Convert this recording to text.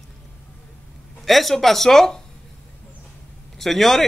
Eso pasó, señores.